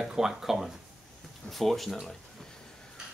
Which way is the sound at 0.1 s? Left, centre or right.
Centre.